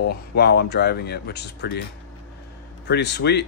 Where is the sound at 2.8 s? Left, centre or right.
Left.